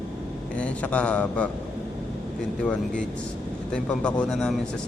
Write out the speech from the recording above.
Ganyan siya kahaba. 21 gauge. Ito yung pambakuna namin sa